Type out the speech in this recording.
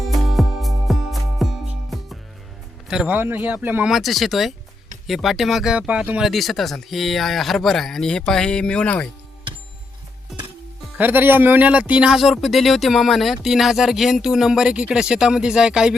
तर भावांनो, हे आपल्या मामाचं शेत आहे. हे पाठीमागं पहा, तुम्हाला दिसत असेल, हे हरभरा आहे आणि हे पहा, हे मेवणा आहे. खरं तर या मेवण्याला 3000 रुपये दिले होते मामानं. 3000 घेऊन तू नंबर एक इकडे शेतामध्ये जाय, काही बी.